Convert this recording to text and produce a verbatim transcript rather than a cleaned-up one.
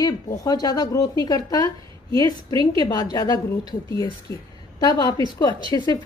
ये बहुत ज़्यादा ग्रोथ नहीं करता, ये स्प्रिंग के बाद ज़्यादा ग्रोथ होती है इसकी, तब आप इसको अच्छे से।